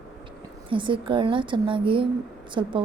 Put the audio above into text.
ಹೆಸರು ಕಾಳನ್ನ ಚೆನ್ನಾಗಿ ಸ್ವಲ್ಪ.